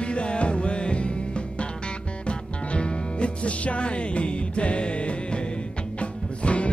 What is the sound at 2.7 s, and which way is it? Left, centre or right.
Music, left.